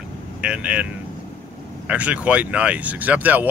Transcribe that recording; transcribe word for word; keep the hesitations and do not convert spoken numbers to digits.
And, and actually quite nice, except that